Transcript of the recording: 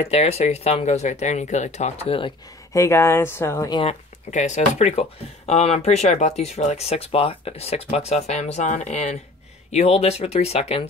Right there, so your thumb goes right there, and you could like talk to it like, hey guys, so yeah. Okay, so it's pretty cool. I'm pretty sure I bought these for like $6 off Amazon, and you hold this for 3 seconds.